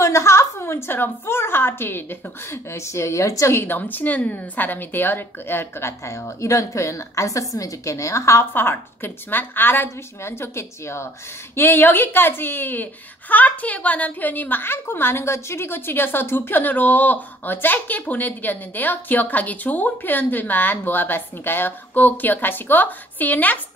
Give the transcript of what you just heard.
Half moon처럼 full hearted, 열정이 넘치는 사람이 되어야 할 것 같아요. 이런 표현 안 썼으면 좋겠네요. Half heart. 그렇지만 알아두시면 좋겠지요. 예, 여기까지 하트에 관한 표현이 많고 많은 것 줄이고 줄여서 두 편으로 짧게 보내드렸는데요. 기억하기 좋은 표현들만 모아봤으니까요. 꼭 기억하시고 see you next.